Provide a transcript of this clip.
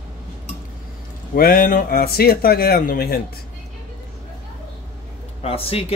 Bueno, así está quedando, mi gente. Así que.